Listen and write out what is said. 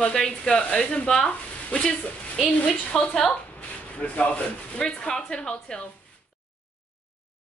We're going to go Ozone Bar, which is in which hotel? Ritz-Carlton. Ritz-Carlton Hotel.